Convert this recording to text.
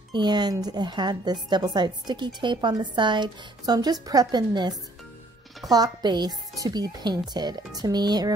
And it had this double-sided sticky tape on the side. So I'm just prepping this clock base to be painted. To me, it